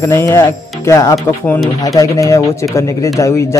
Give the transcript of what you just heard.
नहीं है, क्या आपका फ़ोन हैक है कि नहीं है, वो चेक करने के लिए।